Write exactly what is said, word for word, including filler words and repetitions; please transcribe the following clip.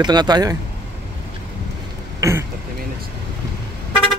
Ito nga tayo eh. thirty minutes.